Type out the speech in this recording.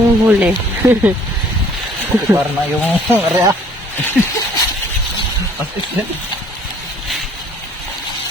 Huli. Parang na yung area. Pastis yan.